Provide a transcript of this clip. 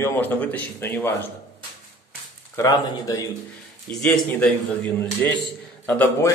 Ее можно вытащить, но неважно. Краны не дают. И здесь не дают задвинуть. Здесь надо больше.